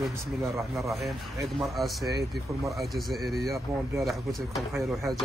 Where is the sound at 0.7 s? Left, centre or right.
Centre.